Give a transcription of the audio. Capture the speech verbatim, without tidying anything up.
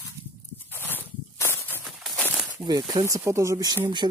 Mówię, kręcę po to, żebyście nie musieli.